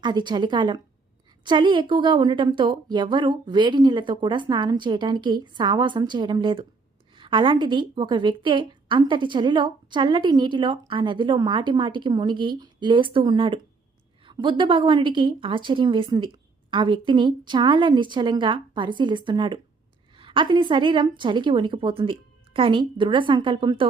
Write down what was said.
అది చలికాలం. చలి ఎక్కువగా ఉండటంతో ఎవ్వరూ వేడి నీళ్లతో కూడా స్నానం చేయటానికి సావాసం చేయడం లేదు. అలాంటిది ఒక వ్యక్తే అంతటి చలిలో చల్లటి నీటిలో ఆ నదిలో మాటి మాటికి మునిగి లేస్తూ ఉన్నాడు. బుద్ధ భగవానుడికి ఆశ్చర్యం వేసింది. ఆ వ్యక్తిని చాలా నిశ్చలంగా పరిశీలిస్తున్నాడు. అతని శరీరం చలికి వణికిపోతుంది. కానీ దృఢ సంకల్పంతో.